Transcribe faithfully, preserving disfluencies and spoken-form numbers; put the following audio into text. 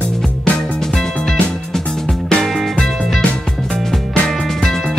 (no speech)